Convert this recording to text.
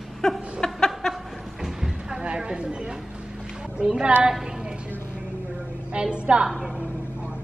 Lean back and stop.